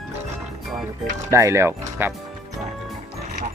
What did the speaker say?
ได้แล้วครับ